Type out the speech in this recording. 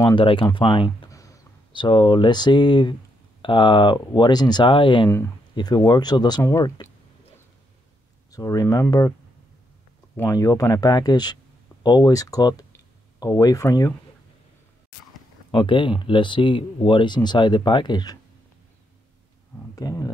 One that I can find. So let's see what is inside and if it works or doesn't work. So remember, when you open a package, always cut away from you. Okay, let's see what is inside the package. Okay.